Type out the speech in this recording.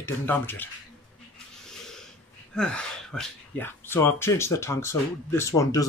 It didn't damage it. But yeah, so I've changed the tank so this one doesn't.